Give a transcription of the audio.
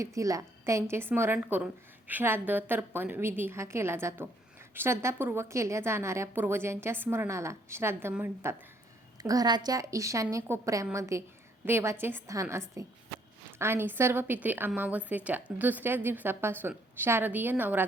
तिथीला त्यांचे स्मरण करून श्राद्ध तर्पण विधी हा केला जातो. श्रद्धापूर्वक केल्या जाणाऱ्या पूर्वजांच्या स्मरणाला श्राद्ध म्हणतात. घराच्या ईशान्य कोपऱ्यामध्ये देवाचे स्थान असते आणि सर्व पितृ अमावस्येच्या दुसऱ्याच दिवसापासून शारदीय नवरात्र.